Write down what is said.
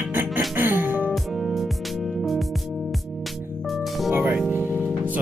Alright, so.